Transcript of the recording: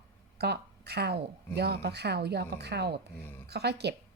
ก็เข้า ย่อก็เข้า ย่อก็เข้า อืม ค่อยๆเก็บ